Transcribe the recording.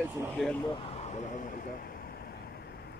Simplihan mo. Dala ka ng isa.